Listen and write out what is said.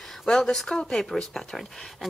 Well, the skull paper is patterned, and